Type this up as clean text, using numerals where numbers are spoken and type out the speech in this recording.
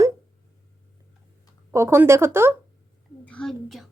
কখন দেখো তো? ধৈর্য।